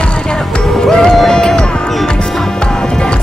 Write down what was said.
I got a ooh, reggae vibe makes my body dance.